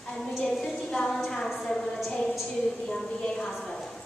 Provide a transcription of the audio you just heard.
And we did 50 Valentines that we're going to take to the VA hospital.